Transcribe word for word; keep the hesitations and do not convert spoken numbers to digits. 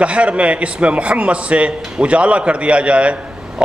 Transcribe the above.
कहर में इसमें मोहम्मद से उजाला कर दिया जाए।